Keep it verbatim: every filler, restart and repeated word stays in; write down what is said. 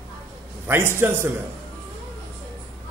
Vice chancellor.